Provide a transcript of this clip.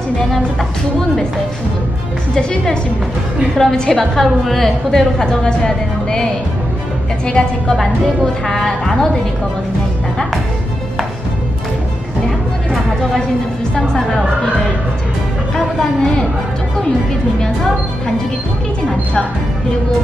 진행하면서 딱 두 분 뵀어요. 두 분. 진짜 실패하신 분. 그러면 제 마카롱을 그대로 가져가셔야 되는데, 그러니까 제가 제 거 만들고 다 나눠드릴 거거든요, 이따가. 근데 한 분이 다 가져가시는 불상사가 없기를. 자, 아까보다는 조금 윤기 들면서 반죽이 끊기진 않죠. 그리고.